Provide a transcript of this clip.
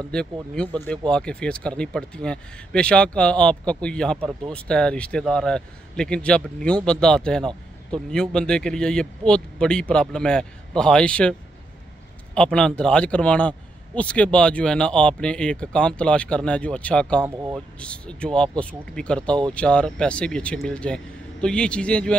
बंदे को, न्यू बंदे को आके फेस करनी पड़ती हैं। बेशक आपका कोई यहाँ पर दोस्त है, रिश्तेदार है, लेकिन जब न्यू बंदा आता है ना, तो न्यू बंदे के लिए ये बहुत बड़ी प्रॉब्लम है। रहाइश, अपना अंदराज करवाना, उसके बाद जो है ना आपने एक काम तलाश करना है जो अच्छा काम हो, जिस जो आपको सूट भी करता हो, चार पैसे भी अच्छे मिल जाएं। तो ये चीज़ें जो है।